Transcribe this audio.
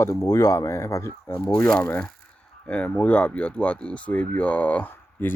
သူမိုးရွာမယ်ဘာဖြစ်မိုးရွာမယ်အဲမိုးရွာပြီးတော့သူကသူဆွေးပြီးတော့။